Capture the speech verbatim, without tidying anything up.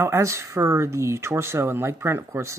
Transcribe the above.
Now, as for the torso and leg print, of course,